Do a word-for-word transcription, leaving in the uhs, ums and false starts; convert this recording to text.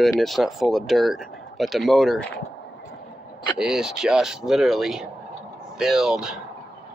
And it's not full of dirt, but the motor is just literally filled.